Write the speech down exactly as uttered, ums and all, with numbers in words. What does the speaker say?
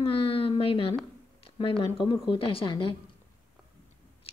May mắn, may mắn có một khối tài sản đây.